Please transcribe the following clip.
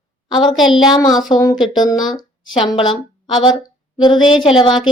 അവർക്ക് എല്ലാ മാസവും കിട്ടുന്ന ശമ്പളം അവർ വെറുതെ ചെലവാക്കി.